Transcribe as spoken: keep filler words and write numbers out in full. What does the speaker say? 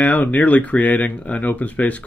Now nearly creating an open space.